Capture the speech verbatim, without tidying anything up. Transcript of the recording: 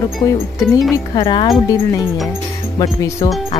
कोई उतनी भी ख़राब डील नहीं है, बट मीशो।